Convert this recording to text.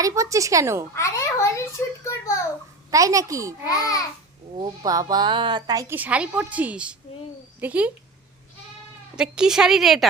শাড়ি পরছিস কেন? আরে হোলি শুট করব। তাই নাকি? হ্যাঁ। ও বাবা, তাই কি শাড়ি পরছিস? দেখি, এটা কি শাড়ি রে এটা?